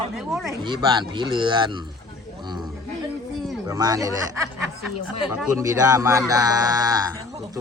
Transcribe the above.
ผีบ้านผีเรือน ประมาณนี้แหละ พระคุณบิดามารดา ทุ